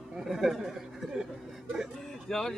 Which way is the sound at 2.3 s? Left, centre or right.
Centre.